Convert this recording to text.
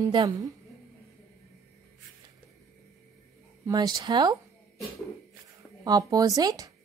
Them must have opposite.